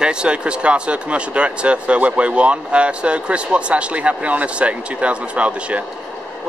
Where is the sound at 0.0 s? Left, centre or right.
Centre.